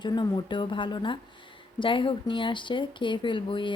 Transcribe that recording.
জন্য মোটেও ভালো না। যাই হোক, নিয়ে আসছে, খেয়ে ফেলবো। এই।